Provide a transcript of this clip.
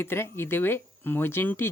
ಸ್ನೇಹಿತರೆ, ಇದುವೇ ಮೊಜೆಂಟಿ.